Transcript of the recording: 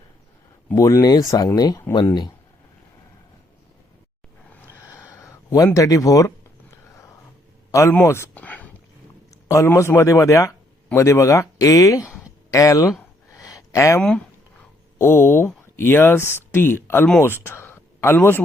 बोलणे, सांगणे, म्हणणे. 134, almost. ऑलमोस्टमध्ये मध्ये बघा, ALMOST, almost. Almost.